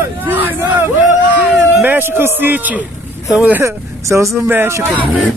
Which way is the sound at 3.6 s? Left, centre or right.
Right.